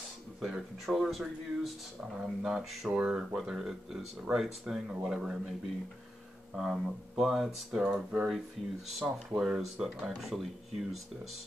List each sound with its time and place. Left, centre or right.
0.4 s speech: centre
2.9 s speech: centre
6.5 s speech: centre
7.7 s speech: centre
9.9 s speech: centre